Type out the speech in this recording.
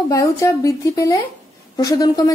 বায়ুচাপ বৃদ্ধি পেলে প্রসাধন কমে।